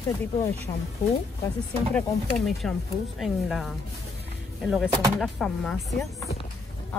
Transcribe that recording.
Este tipo de shampoo, casi siempre compro mis shampoos en lo que son las farmacias.